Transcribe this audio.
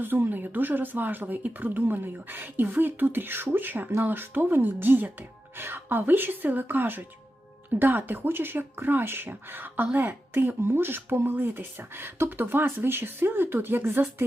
Розумною, дуже розважливою і продуманою. І ви тут рішуче налаштовані діяти. А вищі сили кажуть: да, ти хочеш як краще, але ти можеш помилитися. Тобто вас вищі сили тут як застерігають.